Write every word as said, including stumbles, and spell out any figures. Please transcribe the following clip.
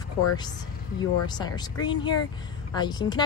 Of course, your center screen here. Uh, you can connect.